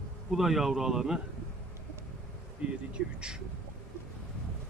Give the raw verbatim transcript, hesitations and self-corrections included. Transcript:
Bu da yavru alanı. bir, iki, üç.